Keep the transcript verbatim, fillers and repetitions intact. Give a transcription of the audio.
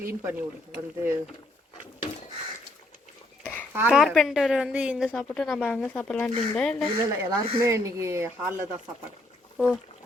Clean பண்ணி விடு வந்து. கார்பெண்டர் வந்து இங்கே சாப்பிட்டு நம்ம அங்கே சாப்பிட்லான்றீங்களா இல்லை? இல்லை இல்லை, எல்லாருக்குமே இன்னைக்கு ஹாலில் தான் சாப்பாடு. ஓ.